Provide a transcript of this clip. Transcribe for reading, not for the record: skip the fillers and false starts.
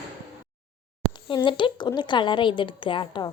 എന്നിട്ട് ഒന്ന് കളർ ചെയ്തെടുക്കുക കേട്ടോ.